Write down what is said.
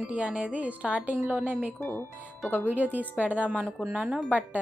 అనేది స్టార్టింగ్లోనే మీకు ఒక వీడియో తీసి పెడదాం అనుకున్నాను. బట్